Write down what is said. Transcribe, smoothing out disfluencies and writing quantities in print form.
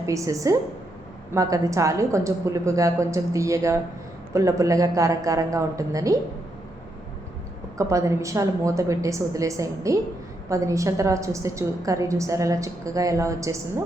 Pieces. మాకు అది చాలు. కొంచెం పులుపుగా, కొంచెం తీయగా, పుల్ల పుల్లగా, కారం కారంగా ఉంటుందని. ఒక్క 10 నిమిషాలు మూత పెట్టేసి వదిలేసేయండి. 10 నిమిషాల తర్వాత చూస్తే కర్రీ చూసారు ఎలా చిక్కగా ఎలా వచ్చేసిందో.